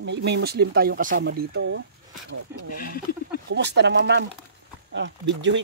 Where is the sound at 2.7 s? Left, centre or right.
Left.